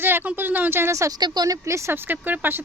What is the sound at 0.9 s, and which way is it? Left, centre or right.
Speech, right.